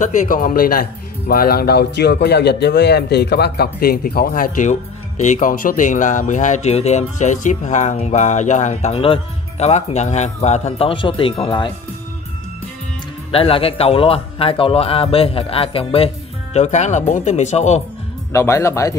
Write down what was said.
Thích cái con âm ly này và lần đầu chưa có giao dịch với em thì các bác cọc tiền thì khoảng 2 triệu, thì còn số tiền là 12 triệu thì em sẽ ship hàng và giao hàng tận nơi, các bác nhận hàng và thanh toán số tiền còn lại. Đây là cái cầu loa, hai cầu loa AB hoặc A kèm B, trở kháng là 4 tới 16 ohm, đầu 7 là 7 thì.